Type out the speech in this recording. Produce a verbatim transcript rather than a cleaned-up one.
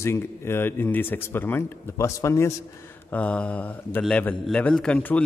Uh, in this experiment. The first one is uh, the level. Level control.